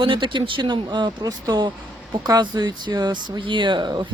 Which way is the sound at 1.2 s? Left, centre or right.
Right.